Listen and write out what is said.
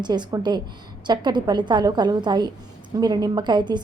చేసుకుంటే చక్కటి ఫలితాలు కలుగుతాయి. మీరు నిమ్మకాయ తీసి.